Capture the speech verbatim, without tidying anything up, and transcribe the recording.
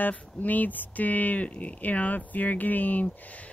Needs to, you know, if you're getting